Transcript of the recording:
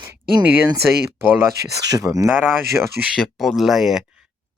I mniej więcej polać skrzywem. Na razie oczywiście podleję.